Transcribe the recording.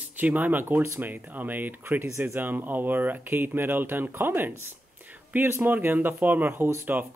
Jemima Goldsmith amid criticism over Kate Middleton comments. Piers Morgan, the former host of